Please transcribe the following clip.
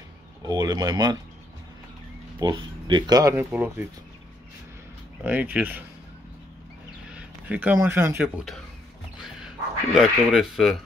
Ouăle mai mari, poți de carne folosiți. Aici și cam așa a început. Și dacă vreți să